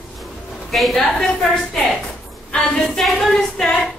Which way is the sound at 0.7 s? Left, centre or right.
Centre.